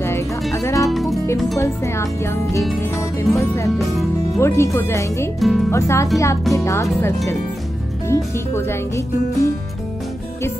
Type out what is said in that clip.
जाएगा। अगर आपको पिंपल्स हैं, आप यंग एज में हैं और पिंपल्स रहते हैं, वो ठीक हो जाएंगे और साथ ही आपके डार्क सर्कल्स भी ठीक हो जाएंगे, क्योंकि किस